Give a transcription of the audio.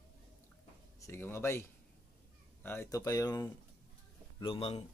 Sige mga bay. Ito pa yung lumang.